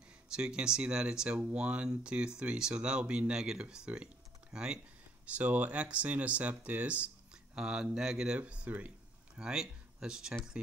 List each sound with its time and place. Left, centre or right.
0.3 s speech: centre
5.2 s speech: right
7.5 s speech: centre
8.4 s speech: right
9.4 s speech: centre